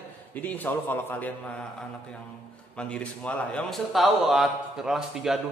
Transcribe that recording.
Jadi insya Allah kalau kalian mah anak yang mandiri semua lah ya, maksudnya tahu kelas 3.